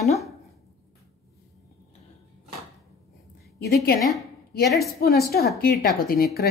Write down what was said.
ನಾನು ಇದಕ್ಕೇನೆ 2 ಸ್ಪೂನಷ್ಟು ಅಕ್ಕಿ ಹಿಟ್ಟು ಹಾಕೋತೀನಿ.